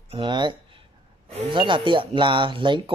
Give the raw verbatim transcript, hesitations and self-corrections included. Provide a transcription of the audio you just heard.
Đấy. Rất là tiện là lấy.